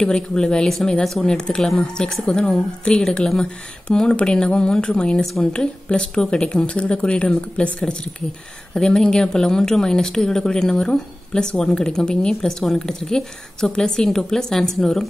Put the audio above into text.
வரைக்கும் உள்ள வேல்யூஸ் நம்ம ஏதாச்சும் ஒன்று எடுத்துக்கலாமா? எக்ஸுக்கு வந்து நம்ம 3 எடுக்கலாமா? இப்போ 3 படி என்ன ஆகும்? 3 - 1 + 2 கிடைக்கும். ஸோ இதோட குறியீடு நமக்கு ப்ளஸ் கிடச்சிருக்கு. அதே மாதிரி இங்கே இப்போ 3 - 2 இதோட குறியீடு என்ன வரும்? +1 கிடைக்கும். இப்போ இங்கேயும் +1 கிடைச்சிருக்கு. So plus into plus answer வரும்.